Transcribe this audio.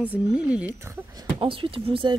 Millilitres. Ensuite, vous avez